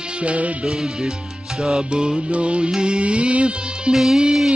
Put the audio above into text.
Shadow this Shrabon evening.